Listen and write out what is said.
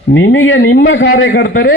ನಿಮಗೆ ನಿಮ್ಮ ಕಾರ್ಯಕರ್ತರೇ.